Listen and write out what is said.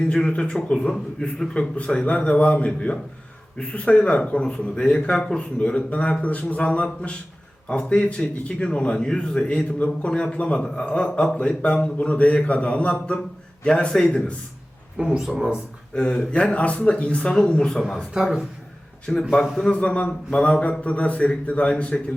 Ünite çok uzun. Üslü köklü sayılar devam ediyor. Üslü sayılar konusunu DYK kursunda öğretmen arkadaşımız anlatmış. Hafta içi 2 gün olan yüz yüze eğitimde bu konuyu atlayıp ben bunu DYK'da anlattım. Gelseydiniz. Umursamazlık. Yani aslında insanı umursamazlık. Tabii. Şimdi baktığınız zaman Manavgat'ta da Serik'te de aynı şekilde.